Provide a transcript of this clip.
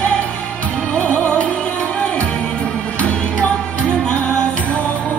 よみがえる日は七。